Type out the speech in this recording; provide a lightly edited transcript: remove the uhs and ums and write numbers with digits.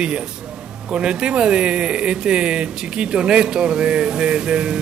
Días. Con el tema de este chiquito Néstor del